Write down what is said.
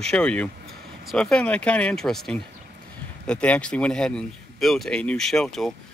Show you. So I found that kind of interesting that they actually went ahead and built a new shelter.